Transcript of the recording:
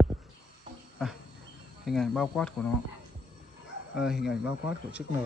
Hình ảnh bao quát của nó. Hình ảnh bao quát của chiếc nồi.